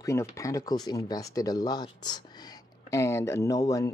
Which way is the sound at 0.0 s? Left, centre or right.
Centre.